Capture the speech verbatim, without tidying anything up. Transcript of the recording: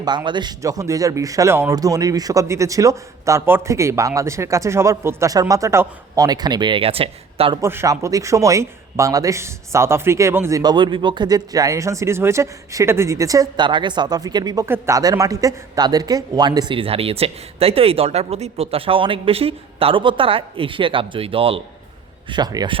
বাংলাদেশ যখন দুই হাজার বিশ সালে অনূর্ধ্ব উনিশ বিশ্বকাপ জিতেছিল, তারপর থেকেই বাংলাদেশের কাছে সবার প্রত্যাশার মাত্রাটাও অনেকখানি বেড়ে গেছে। তার উপর সাম্প্রতিক সময়েই বাংলাদেশ সাউথ আফ্রিকা এবং জিম্বাবুয়ের বিপক্ষে যে try nation series হয়েছে সেটাতে জিতেছে। তার আগে সাউথ আফ্রিকার বিপক্ষে তাদের মাটিতে তাদেরকে one day series হারিয়েছে। তাই তো এই দলটার প্রতি প্রত্যাশাও অনেক বেশি, তার উপর তারা এশিয়া কাপ জয়ী দল। শাহরিয়ার।